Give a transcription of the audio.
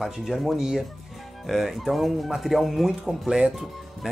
Parte de harmonia. Então é um material muito completo, né?